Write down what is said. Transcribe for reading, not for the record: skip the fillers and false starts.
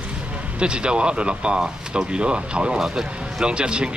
这一只外口就600，倒去落啊，头用内底，两只千。